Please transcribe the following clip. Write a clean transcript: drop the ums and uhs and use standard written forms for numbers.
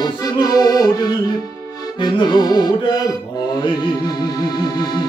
Rosenrode Lipp, in roder Wein.